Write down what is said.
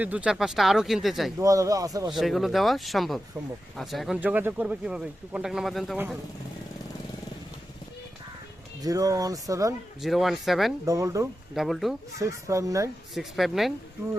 দু চার পাঁচটা আরও কিনতে চাই, দেওয়া যাবে আশেপাশে। সেগুলো দেওয়া সম্ভব? সম্ভব। আচ্ছা, এখন যোগাযোগ করবে কিভাবে? একটু কন্ট্যাক্ট নাম্বার দেন তো আমাদের। 017 017 22 22 659 659। 2।